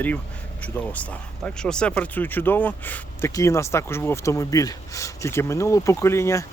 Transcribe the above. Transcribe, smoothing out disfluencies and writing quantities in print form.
Чудово став. Так що все працює чудово. Такий у нас також був автомобіль тільки минулого покоління.